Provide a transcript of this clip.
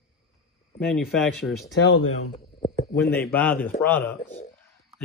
Manufacturers tell them when they buy the products.